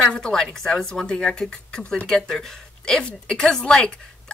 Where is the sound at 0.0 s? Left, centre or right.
Centre.